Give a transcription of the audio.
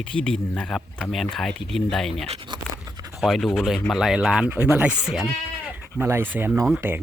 ที่ดินนะครับ ถ้าแมนขายที่ดินใดเนี่ย คอยดูเลยมาลัยล้านเอ้ยมาลัยแสน มาลัยแสนน้องแตก